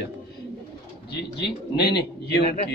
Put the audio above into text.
जी जी, नहीं नहीं, ये उनकी।